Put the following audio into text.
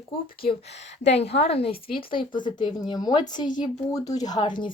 Кубків. День гарний, світлий, позитивні емоції будуть, гарні.